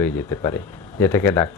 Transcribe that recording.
যেতে পারে, যেটাকে ডাক্তার।